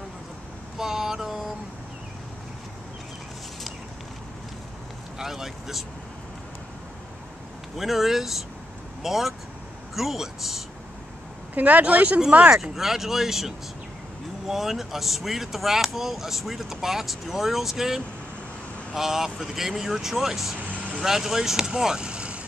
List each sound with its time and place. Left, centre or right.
0.7 s vehicle: centre
5.2 s speech: centre
7.7 s speech: centre
11.5 s speech: right
12.7 s speech: centre
14.5 s speech: centre
20.7 s vehicle: right
21.0 s speech: centre